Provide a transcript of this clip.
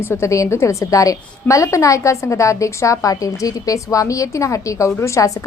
ಎಂದು ತಿಳಿಸಿದ್ದಾರೆ. ಮಲ್ಲಪ್ಪ ನಾಯಕ ಸಂಘದ ಅಧ್ಯಕ್ಷ ಪಾಟೀಲ್ ಜಿ ತಿಪ್ಪೇಸ್ವಾಮಿ, ಎತ್ತಿನಹಟ್ಟಿ ಗೌಡರು, ಶಾಸಕ.